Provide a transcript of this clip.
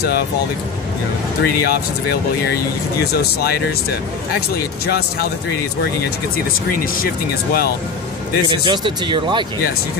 Stuff, all the 3D options available here. You can use those sliders to actually adjust how the 3D is working. As you can see, the screen is shifting as well. This you can adjust it to your liking. Yes, you can.